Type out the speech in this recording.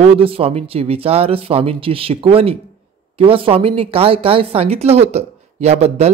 बोध, स्वामींचे विचार, स्वामींची शिकवणी किंवा स्वामींनी काय काय सांगितलं होतं याबद्दल.